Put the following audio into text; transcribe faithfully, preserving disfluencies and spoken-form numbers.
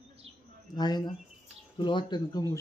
आहे ना? तुला वाटतं ना कमवू?